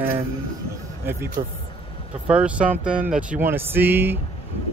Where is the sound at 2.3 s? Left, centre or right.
Centre.